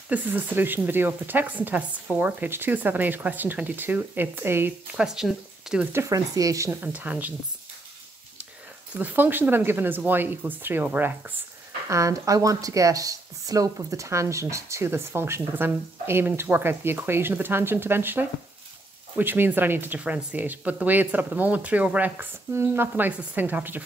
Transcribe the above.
This is a solution video for Text and Tests 4, page 278, question 22. It's a question to do with differentiation and tangents. So the function that I'm given is y equals 3 over x, and I want to get the slope of the tangent to this function because I'm aiming to work out the equation of the tangent eventually, which means that I need to differentiate. But the way it's set up at the moment, 3 over x, not the nicest thing to have to